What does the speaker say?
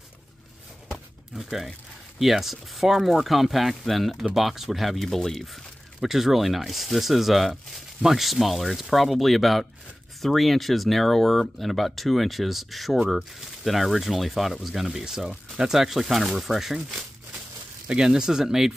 Okay. Yes, far more compact than the box would have you believe, which is really nice. This is much smaller. It's probably about 3 inches narrower and about 2 inches shorter than I originally thought it was going to be. So that's actually kind of refreshing. Again, this isn't made